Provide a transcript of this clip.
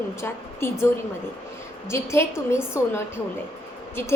तुमच्या तिजोरीमध्ये, जिथे तुम्ही सोनं ठेवलं आहे, जिथे.